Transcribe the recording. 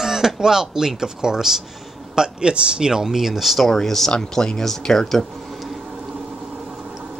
Well, Link, of course. But it's, you know, me in the story as I'm playing as the character.